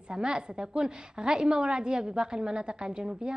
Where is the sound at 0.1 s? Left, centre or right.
Right.